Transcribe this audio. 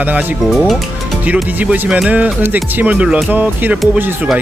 가능하시고 뒤로 뒤집으시면은 은색 침을 눌러서 키를 뽑으실 수가.